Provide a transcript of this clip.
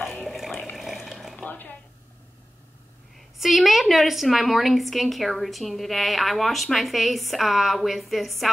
So you may have noticed in my morning skincare routine today, I washed my face with this